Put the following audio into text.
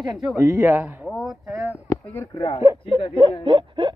Senso, Pak? Iya. Oh, saya pikir geraji tadinya.